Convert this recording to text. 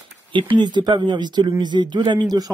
Et puis n'hésitez pas à venir visiter le musée de la mine de